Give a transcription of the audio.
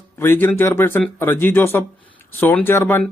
Region chairperson Reji Joseph, zone chairman.